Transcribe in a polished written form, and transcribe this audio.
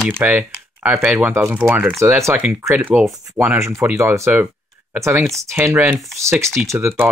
You pay. I paid 1,400. So that's like incredible, $140. So that's, I think it's 10 Rand 60 to the dollar.